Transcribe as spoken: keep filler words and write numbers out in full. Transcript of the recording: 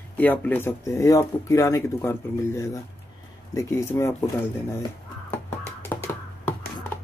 ये आप ले सकते हैं। ये आपको किराने की दुकान पर मिल जाएगा। देखिए इसमें आपको डाल देना है।